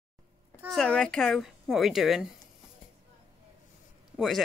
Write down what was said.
So Echo, what are we doing? What is it?